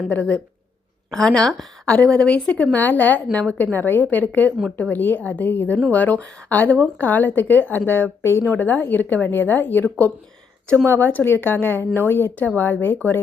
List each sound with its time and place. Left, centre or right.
0.1 s a woman's voice: left
8.5 s a woman's voice: left